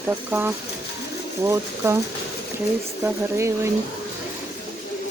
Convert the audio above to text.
Така лодка 300 гривень.